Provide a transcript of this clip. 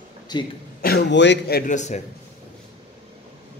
ठीक, वो एक एड्रेस है।